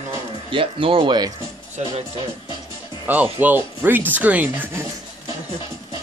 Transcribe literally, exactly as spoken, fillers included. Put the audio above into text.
Norway. Yep, Norway. It says right there. Oh, well, read the screen.